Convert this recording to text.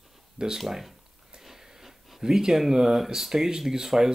This line. We can stage these files.